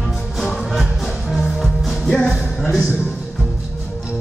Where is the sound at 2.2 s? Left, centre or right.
Centre.